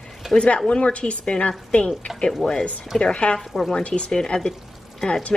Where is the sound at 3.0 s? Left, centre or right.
Left.